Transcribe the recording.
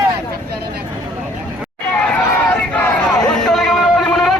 ಒಕ್ಕಲಿಗ ವಿರೋಧಿ.